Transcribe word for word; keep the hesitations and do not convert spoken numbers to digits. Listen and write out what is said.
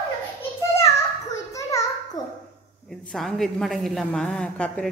ಈ ಥರ ಹಾಕು, ಈ ಥರ ಹಾಕು. ಇದು ಸಾಂಗ್ ಇದು ಮಾಡೋಂಗಿಲ್ಲಮ್ಮ, ಕಾಪಿರೈಟ್.